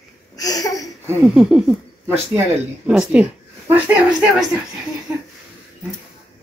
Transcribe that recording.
मस्तियाँ कर ली, मस्ती मस्तियाँ मस्तियाँ मस्तियाँ।